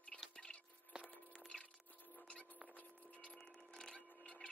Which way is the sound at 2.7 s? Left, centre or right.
Left.